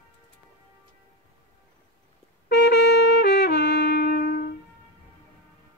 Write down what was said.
(no speech)